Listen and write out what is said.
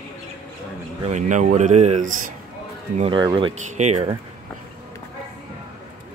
I don't even really know what it is, nor do I really care.